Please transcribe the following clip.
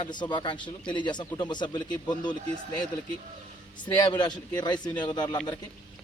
శుభాకాంక్షలు తెలియజేస్తాం కుటుంబ సభ్యులకి, బంధువులకి, స్నేహితులకి, శ్రేయాభిలాషులకి, రైస్ వినియోగదారులందరికీ.